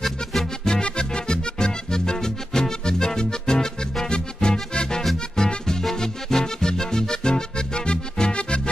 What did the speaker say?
(no speech)